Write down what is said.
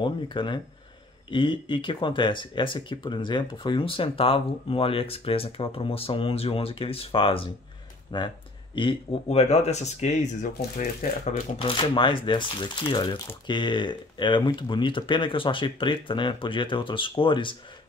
Né? E o que acontece? Essa aqui, por exemplo, foi 1 centavo no AliExpress, naquela promoção 11 11 que eles fazem, né? E o legal dessas cases, eu acabei comprando até mais dessas daqui, olha, porque ela é muito bonita. Pena que eu só achei preta, né? Podia ter outras cores.